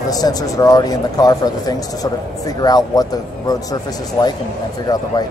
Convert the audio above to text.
The sensors that are already in the car for other things to sort of figure out what the road surface is like and figure out the right